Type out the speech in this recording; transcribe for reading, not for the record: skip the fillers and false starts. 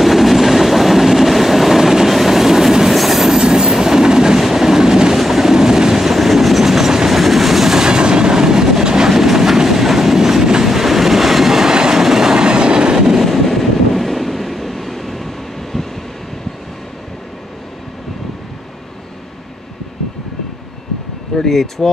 3812.